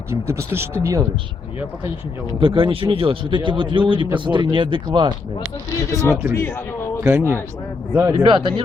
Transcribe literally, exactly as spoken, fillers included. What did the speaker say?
Дим, ты посмотри, что ты делаешь. Я пока ничего не делаю. Пока ничего не делаешь. Вот эти вот Я- вы меня люди, посмотри, гордость. Неадекватные. Смотри. Конечно. Сзади. Ребята, не.